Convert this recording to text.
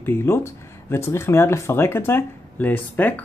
פעילות, וצריך מיד לפרק את זה להספק.